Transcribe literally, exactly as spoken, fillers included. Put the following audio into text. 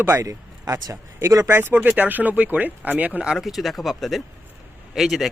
বাইরে। আচ্ছা, এগুলোর প্রাইস পড়বে তেরোশো নব্বই করে। আমি এখন আরও কিছু দেখাবো আপনাদের। এই যে।